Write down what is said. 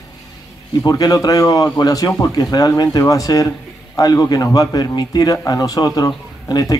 ¿Y por qué lo traigo a colación? Porque realmente va a ser algo que nos va a permitir a nosotros, en este